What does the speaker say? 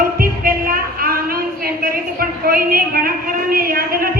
સૌથી પહેલા આ અનાઉન્સમેન્ટ કર્યું હતું, પણ કોઈને ઘણા ખરાને યાદ નથી.